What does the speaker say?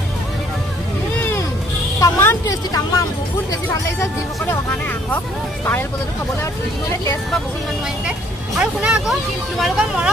তামাম টেষ্টি, তামাম বহুত বেছি ভাল লাগিছে। যিসকলে অহা নাই আহক স্পাইৰেল পটেটো খাবলৈ। আৰু ইতিমধ্যে টেষ্ট বা বহুত মানুহ আহিছে। আৰু শুনা আকৌ, তোমালোকৰ মৰম।